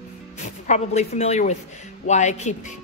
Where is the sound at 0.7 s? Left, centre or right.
Left.